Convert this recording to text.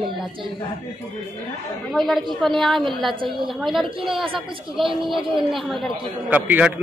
मिलना चाहिए, हमारी लड़की को न्याय मिलना चाहिए। हमारी लड़की ने ऐसा कुछ किया ही नहीं है जो इनने हमारी लड़की को। कब की घटना?